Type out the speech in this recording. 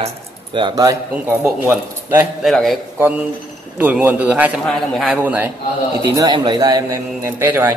Đây cũng có bộ nguồn. Đây là cái con đuổi nguồn từ 220 sang 12V này. Thì tí nữa em lấy ra em test cho anh.